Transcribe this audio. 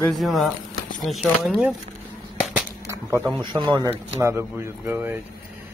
Магазина сначала нет, потому что номер надо будет говорить.